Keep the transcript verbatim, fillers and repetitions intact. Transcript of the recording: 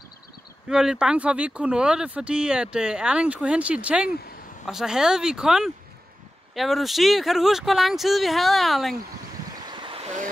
Vi var lidt bange for, at vi ikke kunne nå det, fordi at øh, Erling skulle hente sine ting. Og så havde vi kun... Ja, vil du sige, kan du huske, hvor lang tid vi havde, Erling?